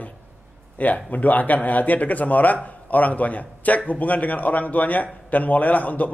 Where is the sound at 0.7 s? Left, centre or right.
Left.